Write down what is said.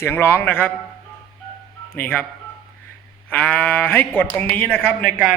สียงร้องนะครับ นี่ครับ ให้กดตรงนี้นะครับในการ